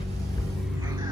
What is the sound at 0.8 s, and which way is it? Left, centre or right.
Music, centre.